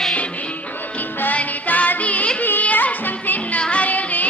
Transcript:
كفاني تعذيبي يا شمس النهار.